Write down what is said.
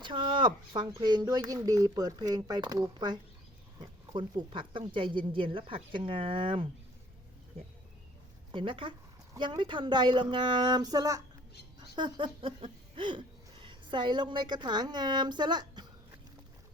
ชอบฟังเพลงด้วยยิ่งดี เปิดเพลงไปปลูกไป เนี่ยคนปลูกผักต้องใจเย็นๆ แล้วผักจะงาม เนี่ย เห็นไหมคะ ยังไม่ทันไรละงามซะละ ใส่ลงในกระถางงามซะละ